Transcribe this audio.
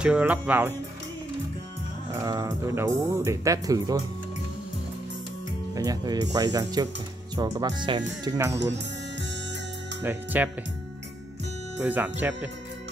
Chưa lắp vào đây. Tôi đấu để test thử thôi. Đây nha, tôi quay ra trước cho các bác xem chức năng luôn. Đây, chép đây. Tôi giảm chép đây.